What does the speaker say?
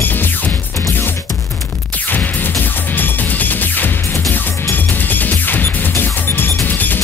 (no speech)